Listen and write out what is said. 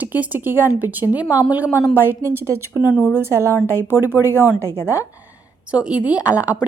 స్టిక్కీగా అనిపించింది. మామూలుగా మనం బయట నుంచి తెచ్చుకున్న నూడిల్స్ ఎలా ఉంటాయి, పొడి పొడిగా ఉంటాయి కదా. సో ఇది అలా. అప్పుడు.